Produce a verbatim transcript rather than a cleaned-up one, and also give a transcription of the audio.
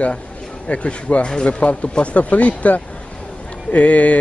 Eccoci qua, il reparto pasta fritta. E